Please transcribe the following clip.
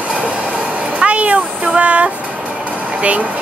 Hi YouTuber! I think.